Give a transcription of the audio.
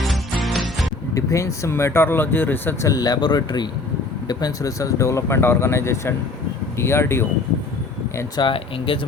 Defence Meteorology Research Laboratory, Defence Research Development Organisation, DRDO यांच्या engage.